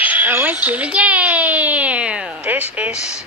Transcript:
Alright, here we go. This is.